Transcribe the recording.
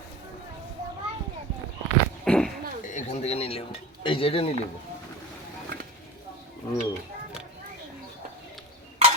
এখান থেকে নিয়ে নেবো, এই যে এটা নিয়ে নেবো। হুম।